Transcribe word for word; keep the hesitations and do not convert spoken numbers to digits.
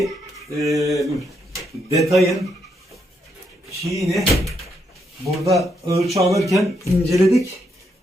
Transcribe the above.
E, detayın şeyini burada ölçü alırken inceledik.